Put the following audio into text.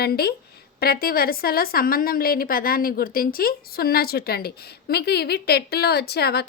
అండి, ప్రతి వరుసలో సంబంధం లేని పదాన్ని గుర్తించి 0 చుట్టండి. మీకు ఇవి టెట్లో వచ్చే అవకాశం.